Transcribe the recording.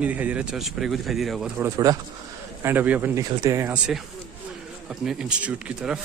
नहीं दिखाई दे रहा, चर्च पर को दिखाई दे रहा होगा थोड़ा थोड़ा। एंड अभी अपन निकलते हैं यहाँ से अपने इंस्टीट्यूट की तरफ।